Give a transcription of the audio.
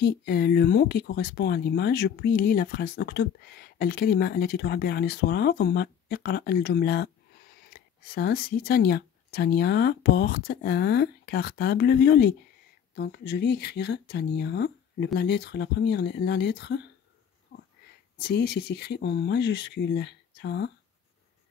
Le mot qui correspond à l'image, puis lis la phrase. اكتب الكلمة التي تعبر عن الصورة ثم اقرأ الجملة. Ça, c'est Tania. Tania porte un cartable violet. Donc, je vais écrire Tania. La lettre, la première, la lettre T, c'est écrit en majuscule. Ta.